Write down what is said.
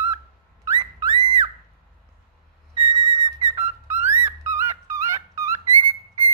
(no speech)